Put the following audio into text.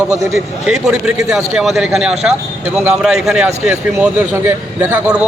সেই পরিপ্রেক্ষিতে আজকে আমাদের এখানে আসা এবং আমরা এখানে আজকে এসপি মহোদয়ের সঙ্গে দেখা করব।